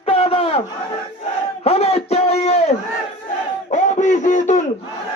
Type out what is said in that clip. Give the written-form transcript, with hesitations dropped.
दादा, हमें चाहिए ओबीसीतून.